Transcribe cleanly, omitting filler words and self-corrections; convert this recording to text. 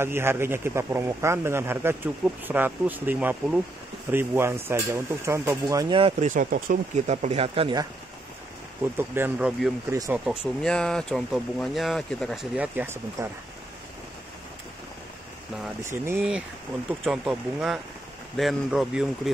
Lagi harganya kita promokan dengan harga cukup 150 ribuan saja. Untuk contoh bunganya Chrysotoxum kita perlihatkan ya. Untuk Dendrobium chrysotoxumnya, contoh bunganya kita kasih lihat ya sebentar. Nah, di sini untuk contoh bunga Dendrobium.